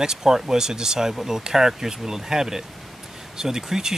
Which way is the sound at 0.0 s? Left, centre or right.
Centre.